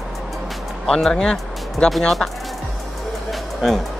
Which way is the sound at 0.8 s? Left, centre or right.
Centre.